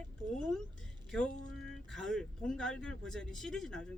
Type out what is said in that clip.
봄, 겨울, 가을, 봄, 가을, 겨울 버전이 시리즈 나올.